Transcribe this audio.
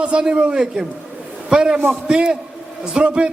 За невеликим. Перемогти, зробити.